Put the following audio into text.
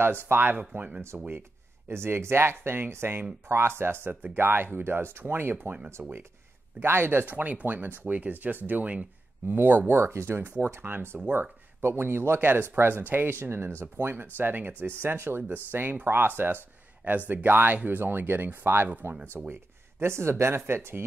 Does 5 appointments a week is the exact same process that the guy who does 20 appointments a week. The guy who does 20 appointments a week is just doing more work. He's doing 4 times the work. But when you look at his presentation and his appointment setting, it's essentially the same process as the guy who's only getting 5 appointments a week. This is a benefit to